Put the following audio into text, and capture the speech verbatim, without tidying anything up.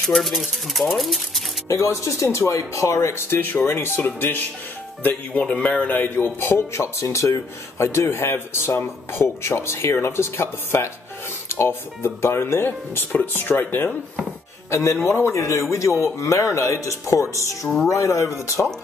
Sure everything's combined. Now guys, just into a Pyrex dish or any sort of dish that you want to marinate your pork chops into, I do have some pork chops here, and I've just cut the fat off the bone there. Just put it straight down. And then what I want you to do with your marinade, just pour it straight over the top.